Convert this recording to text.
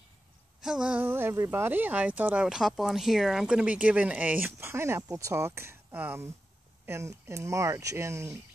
Hello, everybody. I thought I would hop on here. I'm going to be giving a pineapple talk in March in